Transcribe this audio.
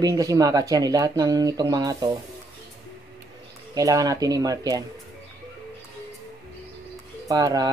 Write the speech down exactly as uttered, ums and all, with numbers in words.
Sabihin kasi mga kachannel, lahat ng itong mga to, kailangan natin i-mark yan para.